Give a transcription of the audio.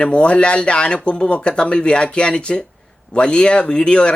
മോഹൻലാലിന്റെ ആനക്കൊമ്പുമൊക്കെ തമ്മിൽ വ്യാഖ്യാനിച്ച് വലിയ വീഡിയോ.